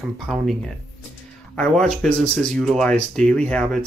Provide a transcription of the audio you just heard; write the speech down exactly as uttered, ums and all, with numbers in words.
Compounding it. I watch businesses utilize daily habits.